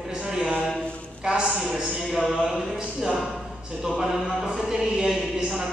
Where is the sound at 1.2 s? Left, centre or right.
Centre.